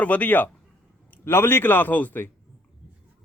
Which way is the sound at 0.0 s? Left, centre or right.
Left.